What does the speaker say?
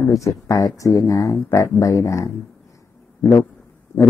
ដូចជា8ជាងហើយ 83ដែរលោក។